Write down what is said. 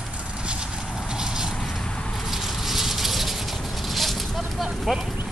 Up.